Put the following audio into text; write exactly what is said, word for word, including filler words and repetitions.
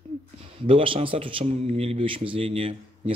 Była szansa, to czemu mielibyśmy z niej nie, nie